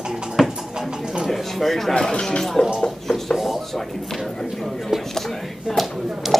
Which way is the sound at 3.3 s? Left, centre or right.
Centre.